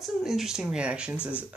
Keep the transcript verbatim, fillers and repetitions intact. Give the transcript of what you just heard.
Some interesting reactions as.